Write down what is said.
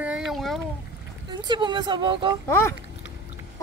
눈치 보면서 먹어. 어?